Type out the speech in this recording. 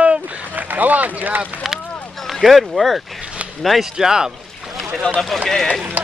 Come on, Jeff. Good work. Nice job. It held up okay, eh?